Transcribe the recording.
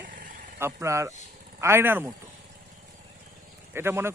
আপনার আয়নার মতো। এটা মনে।